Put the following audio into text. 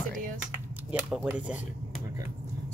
Quesadillas. Yep, but what is that? Okay.